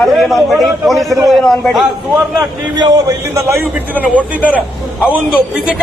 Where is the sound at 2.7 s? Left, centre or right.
Right.